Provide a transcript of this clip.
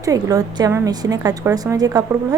এগুলো হচ্ছে আমরা মেশিনে কাজ করার সময় যে কাপড়গুলো হয়।